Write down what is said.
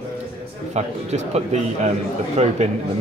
If I just put the probe in the